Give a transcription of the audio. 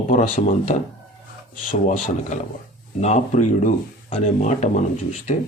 ఉపరసమంత సువాసన గలవాడు. నా ప్రియుడు అనే మాట మనం చూస్తే.